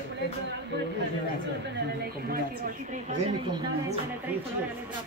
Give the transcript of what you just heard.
Combinație. Remi combinație.